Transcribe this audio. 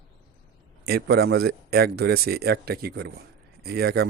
এরপর আমরা যে এক ধরেছি, একটা কি করব? এই এক।